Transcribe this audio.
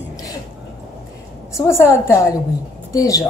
60 ans, Louis, déjà.